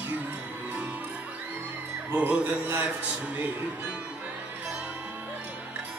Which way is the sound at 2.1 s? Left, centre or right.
Right.